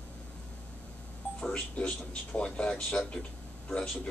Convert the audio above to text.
First distance point accepted. Residue.